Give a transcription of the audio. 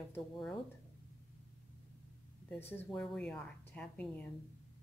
Of the world. This is where we are, tapping in.